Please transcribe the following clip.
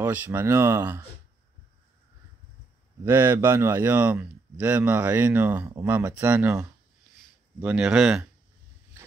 ראש מנוע. ובאנו היום, זה מה ראינו ומה מצאנו. בואו נראה.